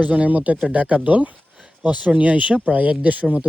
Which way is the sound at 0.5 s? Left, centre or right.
Right.